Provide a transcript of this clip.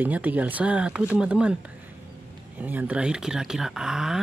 Ini tinggal satu teman-teman. Ini yang terakhir kira-kira.